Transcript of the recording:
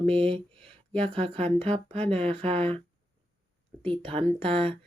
me yakkhagandhabbanāgā, tiṭṭhantā